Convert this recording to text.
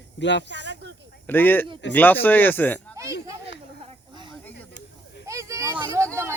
Gloves. এটা কি gloves হয়ে গেছে?